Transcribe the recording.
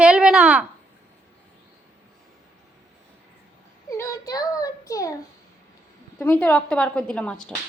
ফেলবে না। তুমি তো রক্ত বার করে দিলে মাছটা।